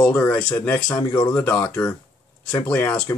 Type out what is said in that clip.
Told her, I said, next time you go to the doctor, simply ask him